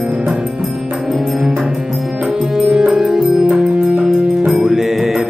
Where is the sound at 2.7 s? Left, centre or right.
Centre.